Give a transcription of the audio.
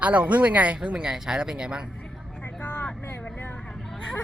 อ่ะเราพึ่งเป็นไงพึ่งเป็นไงใช้แล้วเป็นไงบ้าง แต่ก็เหนื่อยเหมือนเดิมค่ะ